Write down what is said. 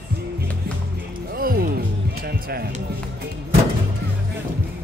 Oh, 10-10.